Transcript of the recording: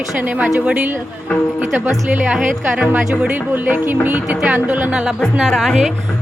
आहे. माझे वडील इथं बसलेले आहेत, कारण माझे वडील बोलले की मी तिथे आंदोलनाला बसणार आहे.